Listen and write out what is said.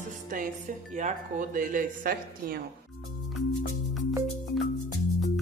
Consistência e a cor dele aí certinho.